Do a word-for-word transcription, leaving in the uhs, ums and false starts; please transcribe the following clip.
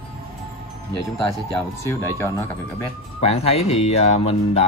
Giờ chúng ta sẽ chờ một xíu để cho nó cập nhật update. Các bạn thấy thì mình đã.